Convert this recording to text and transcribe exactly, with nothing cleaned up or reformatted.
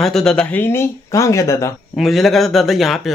हाँ तो दादा है ही नहीं, कहाँ गया दादा? मुझे लगा था दादा यहाँ पे।